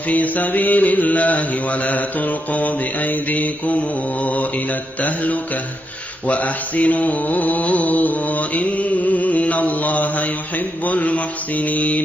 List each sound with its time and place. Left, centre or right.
0.1 s mantra: left